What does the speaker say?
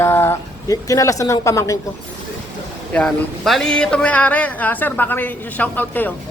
Kinalas na ng pamangkin ko. Yan. Bali, ito may-ari. Sir, baka may shout out kayo.